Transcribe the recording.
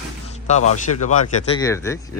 Tamam, şimdi markete girdik.